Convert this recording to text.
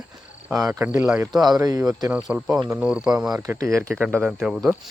ಕಂಡಿಲ್ಲಾಗಿತ್ತು. ಆದರೆ ಇವತ್ತಿನ ಸ್ವಲ್ಪ ಒಂದು 100 ರೂಪಾಯಿ ಮಾರ್ಕೆಟ್ ಏರಿಕೆ ಕಂಡದೆ ಅಂತ ಹೇಳ್ಬೋದು.